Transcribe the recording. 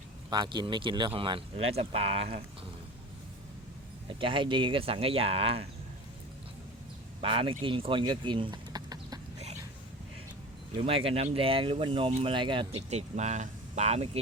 ปลากินไม่กินเรื่องของมัน แล้วแต่ปลาฮะ แต่จะให้ดีก็สังขยา ปลาไม่กินคนก็กิน หรือไม่ก็น้ำแดงหรือว่านมอะไรก็ติดมาปลาไม่กิน